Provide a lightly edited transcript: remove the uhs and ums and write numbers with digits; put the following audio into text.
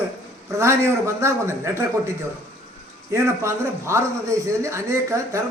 ಪ್ರಧಾನಿಯವರು ಬಂದಾಗ ಒಂದು ಲೆಟ್ರ್ ಕೊಟ್ಟಿದ್ದೆವು ನಾವು. ಏನಪ್ಪ ಅಂದರೆ, ಭಾರತ ದೇಶದಲ್ಲಿ ಅನೇಕ ಧರ್ಮ.